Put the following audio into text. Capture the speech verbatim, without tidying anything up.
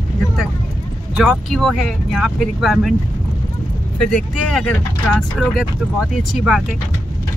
जब तक जॉब की वो है यहाँ पे रिक्वायरमेंट, फिर देखते हैं अगर ट्रांसफ़र हो गया तो, तो बहुत ही अच्छी बात है।